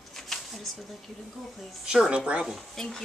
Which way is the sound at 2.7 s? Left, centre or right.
Centre.